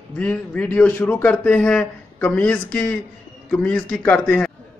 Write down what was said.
Video शुरू करते हैं। कमीज़ की करते हैं।